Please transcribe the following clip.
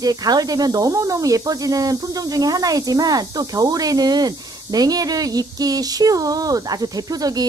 이제 가을 되면 너무너무 예뻐지는 품종 중에 하나이지만 또 겨울에는 냉해를 입기 쉬운 아주 대표적인.